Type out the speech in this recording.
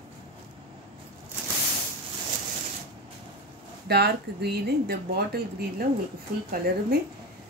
Dark green, இந்த பாட்டில் க்ரீனில் உங்களுக்கு ஃபுல் கலருமே.